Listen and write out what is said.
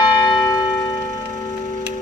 (no speech)